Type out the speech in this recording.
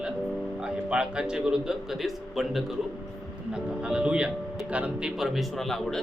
आहे. पाळकांच्या विरुद्ध कधीच बंड करू नका. हालेलुया. कारण ते परमेश्वराला आवडत.